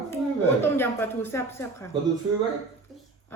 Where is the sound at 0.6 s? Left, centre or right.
Centre.